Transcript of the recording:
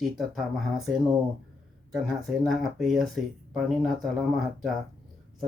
Tattha mahāseno kaṇhasenaṃ apesayi, pāṇinā talamāhacca